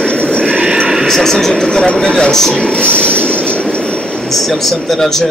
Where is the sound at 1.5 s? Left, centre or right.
Centre.